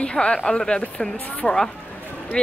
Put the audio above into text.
Vi har allerede funnet Sephora. Vi